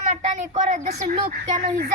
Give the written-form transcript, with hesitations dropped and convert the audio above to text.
টানি করে দেশের লোক, কেন হিজাব?